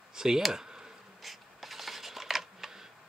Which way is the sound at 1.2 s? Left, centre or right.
Centre.